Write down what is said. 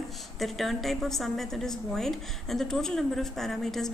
The return type of sum method is void and the total number of parameters.